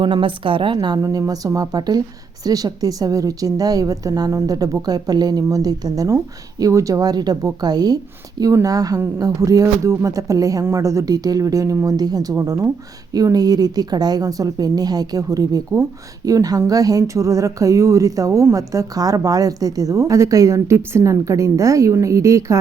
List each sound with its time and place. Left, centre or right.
0.0 s a woman's voice: right
1.0 s speech: right
12.4 s speech: right
13.1 s speech: right